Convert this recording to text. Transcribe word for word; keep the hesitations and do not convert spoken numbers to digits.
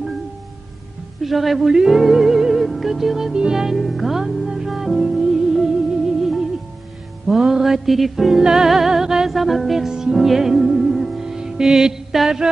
J'aurais voulu que tu reviennes comme jadis, porter des fleurs à ma persienne et ta.